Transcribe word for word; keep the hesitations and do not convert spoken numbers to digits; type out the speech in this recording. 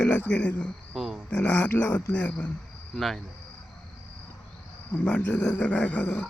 गेलाच की नाही तो. हो. त्याला हात लावत नाही आपण. नाही नाही. माणसं त्याचं काय खातो?